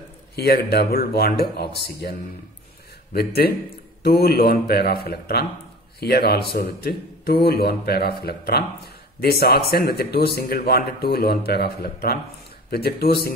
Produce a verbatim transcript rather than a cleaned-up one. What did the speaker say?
Here double bond oxygen with two lone pair of electron. Here also with two lone pair of electron. This oxygen with two single bond, two lone pair of electron, with two single.